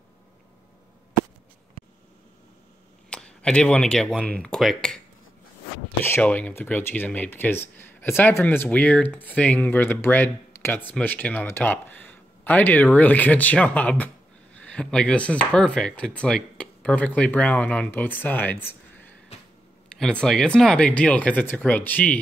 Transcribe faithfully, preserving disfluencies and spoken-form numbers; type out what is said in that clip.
I did want to get one quick just showing of the grilled cheese I made, because aside from this weird thing where the bread got smushed in on the top, I did a really good job. Like, this is perfect. It's like perfectly brown on both sides. And it's like, it's not a big deal because it's a grilled cheese.